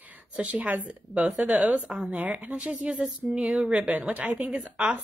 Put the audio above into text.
So she has both of those on there, and then she's used this new ribbon, which I think is awesome.